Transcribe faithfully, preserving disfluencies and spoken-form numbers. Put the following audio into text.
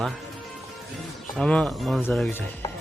Ama manzara güzel.